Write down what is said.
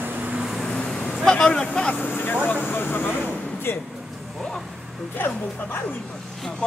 Você barulho que passa? Você quer colocar um barulho pra barulho? O quê? Coloca. Eu quero um bom pra barulho, mano.